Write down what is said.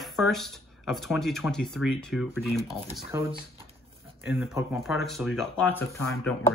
1st of 2023 to redeem all these codes in the Pokemon products, so you got lots of time, don't worry.